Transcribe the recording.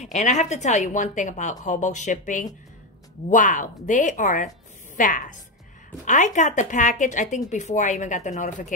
And I have to tell you one thing about Hoboshipping. Wow, they are fast. I got the package, I think, before I even got the notification.